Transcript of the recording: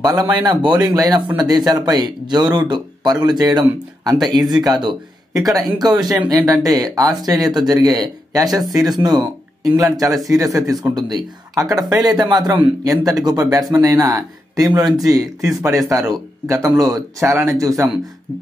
బలమైన bowling lineup ఉన్న దేశాలపై Joe Root పరుగులు చేయడం అంత ఈజీ కాదు. ఇక్కడ ఇంకో విషయం ఏంటంటే ఆస్ట్రేలియాతో జరిగే యాషెస్ సిరీస్ను ఇంగ్లాండ్ చాలా సీరియస్గా తీసుకుంటుంది. అక్కడ ఫెయిల్ అయితే మాత్రం ఎంతటి గొప్ప బ్యాట్స్మెన్ అయినా టీంలో నుంచి తీసి పడేస్తారు. గతంలో చాలానే చూసాం.